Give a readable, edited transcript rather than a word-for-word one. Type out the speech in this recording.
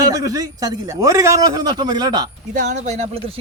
കൃഷി സാധിക്കില്ല. ഒരു കാരണവശാലും നഷ്ടം വരില്ല കേട്ടാ. ഇതാണ് പൈനാപ്പിൾ കൃഷി.